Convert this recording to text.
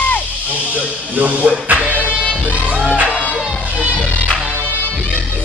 Hold up, know what now?